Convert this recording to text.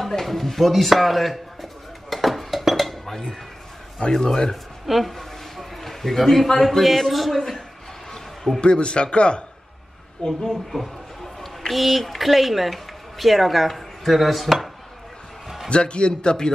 Un po' di sale. Ma io lo vedo. Devi fare Pieprz. Un pepe sta qua. I kleimy pieroga. Teraz zagięta.